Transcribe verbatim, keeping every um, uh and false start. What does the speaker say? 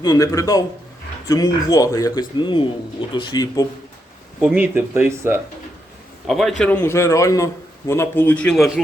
Ну, не придав цьому уваги, якось, ну, отож її по- помітив та й все. А вечором уже реально вона отримала.